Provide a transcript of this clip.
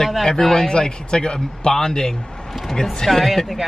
Like everyone's like, it's like a bonding. This guy at the gas.